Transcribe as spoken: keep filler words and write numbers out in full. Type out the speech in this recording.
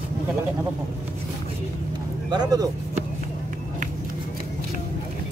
Kita pakai apa? Berapa tu?